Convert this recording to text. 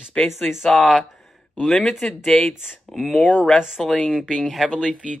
Just basically saw limited dates, more wrestling being heavily featured.